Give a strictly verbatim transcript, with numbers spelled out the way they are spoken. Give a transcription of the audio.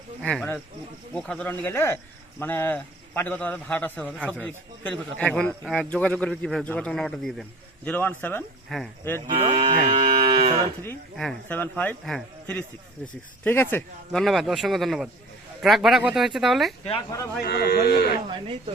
হ্যাঁ। মানে গোখাদ্য নিয়ে গেলে মানে পাটিগত ভাড়াটা সেভ হবে, সবজি কেরি খরচা কম। এখন আহ, যোগাযোগ করবে কিভাবে? যোগাযোগ নাম্বারটা দিয়ে দেন। Zero one seven হ্যাঁ eight zero হ্যাঁ seven three হ্যাঁ seven five হ্যাঁ three six. Three six. ঠিক আছে, ধন্যবাদ, অসংখ্য ধন্যবাদ। ট্রাক ভাড়া কত হয়েছে তাহলে? ট্রাক ভাড়া ভাই এখনো হয়নি। হয়নি।